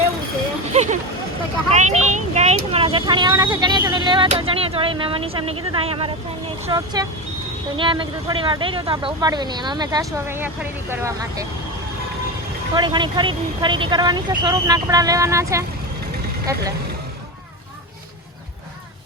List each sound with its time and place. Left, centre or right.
0.7 s vehicle: right
1.7 s speech: right
12.7 s speech: centre